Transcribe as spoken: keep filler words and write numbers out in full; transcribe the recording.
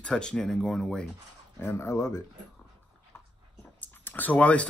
Touching it and going away. And I love it. So while they